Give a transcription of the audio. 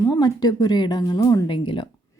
മറ്റ് പുരയിടങ്ങളോ ഉണ്ടെങ്കിലോ.